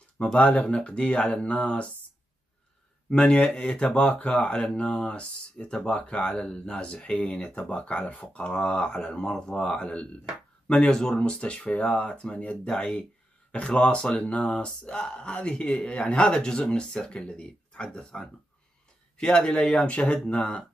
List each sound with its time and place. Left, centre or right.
0.2 s speech: left
3.1 s speech: centre